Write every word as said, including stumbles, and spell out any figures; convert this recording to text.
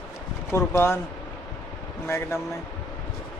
कुर्बान मैग्नम में।